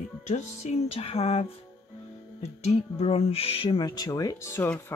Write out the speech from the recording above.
It does seem to have a deep bronze shimmer to it so far.